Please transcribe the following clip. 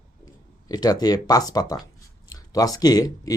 এটাতে 5 পাতা। তো আজকে এই